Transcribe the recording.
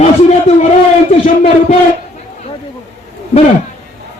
काशीनाथ वराळ यांचे 100 रुपये. बरं.